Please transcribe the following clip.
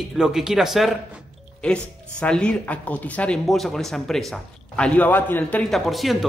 Lo que quiere hacer es salir a cotizar en bolsa con esa empresa. Alibaba tiene el 30%